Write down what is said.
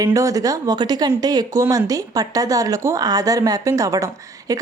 రెండవదిగా ఒకటి కంటే ఎక్కువ మంది పట్టాదారులకు ఆధార్ మ్యాపింగ్ అవ్వడం. ఇక